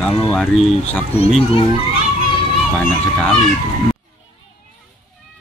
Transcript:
Kalau hari Sabtu Minggu banyak sekali itu.